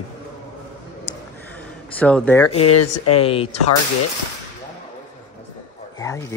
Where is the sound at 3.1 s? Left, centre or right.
Left.